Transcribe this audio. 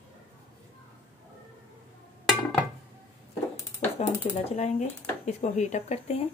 उसको हम चूल्हा चलाएंगे, इसको हीट अप करते हैं।